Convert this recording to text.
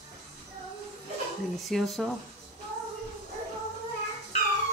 Delicioso.